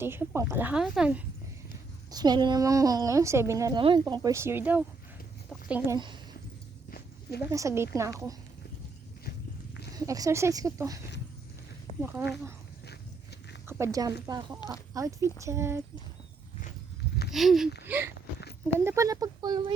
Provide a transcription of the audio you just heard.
Pangkalahatan. Tapos meron namang ngayon, seminar naman, pang first year daw. Tingnan. Di ba nasa gate na ako. Exercise ko to. Kapajama pa ako. Outfit check. Ang ganda pala pag all white.